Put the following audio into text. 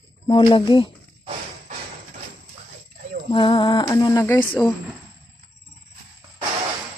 Mao lagi. Ma ano na guys, oh.